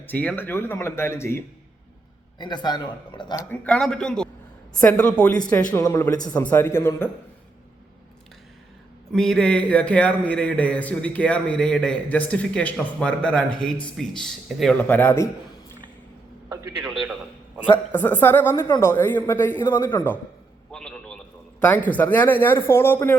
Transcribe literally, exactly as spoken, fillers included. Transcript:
ചെയ്യേണ്ട ജോലി നമ്മൾ എന്തായാലും ചെയ്യും. അതിന്റെ സ്ഥാനമാണ് നമ്മൾ കാണാൻ പറ്റുമെന്ന് തോന്നുന്നു. സെൻട്രൽ പോലീസ് സ്റ്റേഷനിൽ നമ്മൾ വിളിച്ച് സംസാരിക്കുന്നുണ്ട്. മീരെ കെ ആർ മീരയുടെ, ശ്രീമതി കെ ആർ മീരയുടെ justification of murder and hate speech എതിരെയുള്ള പരാതി. അത് കിട്ടിയിട്ടുണ്ട് കേട്ടോ സാർ. സ- സ- സാറേ, വന്നിട്ടുണ്ടോ? ഈ മറ്റേ ഇത് വന്നിട്ടുണ്ടോ? വന്നിട്ടുണ്ട്, വന്നിട്ടുണ്ട്, വന്നിട്ടുണ്ട്. Thank you sir. ഞാൻ ഞാനൊരു ഫോളോ അപ്പിന്.